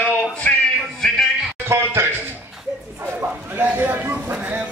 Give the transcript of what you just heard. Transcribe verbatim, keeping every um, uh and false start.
L C Zidik contest.